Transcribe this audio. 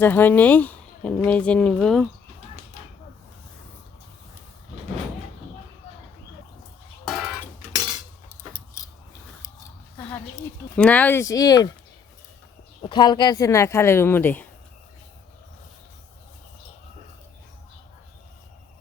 হয় নেই, মেজে নিব। না, ওই ইয়ের খাল কাটছে না, খালের মধ্যে।